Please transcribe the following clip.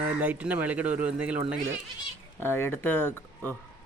ലൈറ്റിന്റെ മേളിൽ കൂടെ ഒരു എന്തെങ്കിലും ഉണ്ടെങ്കിൽ എടുത്ത്.